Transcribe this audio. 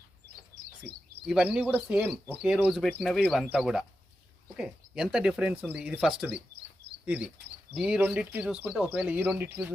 See, ఇవన్నీ కూడా same ఒకే రోజు పెట్టినవి ఇవంతా కూడా. ఓకే, ఎంత డిఫరెన్స్ ఉంది? ఇది ఫస్ట్ది. ఇది ఈ రెండింటికి చూసుకుంటే, ఒకవేళ ఈ రెండింటికి.